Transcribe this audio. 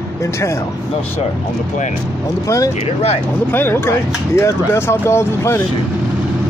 In town. No, sir. On the planet. On the planet? Get it right. On the planet, okay. Right. He has the best hot dogs on the planet. Shoot.